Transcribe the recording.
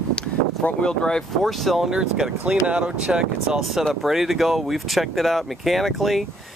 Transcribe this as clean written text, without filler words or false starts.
Front wheel drive, 4-cylinder. It's got a clean auto check. It's all set up, ready to go. We've checked it out mechanically.